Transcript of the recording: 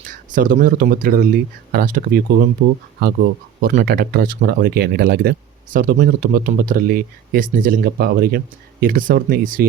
1992ರಲ್ಲಿ ರಾಷ್ಟ್ರಕವಿ ಕುವೆಂಪು ಹಾಗೂ ವರ್ನಟ ಡಾಕ್ಟರ್ ರಾಜ್ಕುಮಾರ್ ಅವರಿಗೆ ನೀಡಲಾಗಿದೆ. 1999ರಲ್ಲಿ ಎಸ್ ನಿಜಲಿಂಗಪ್ಪ ಅವರಿಗೆ, 2000ನೇ ಇಸ್ವಿ.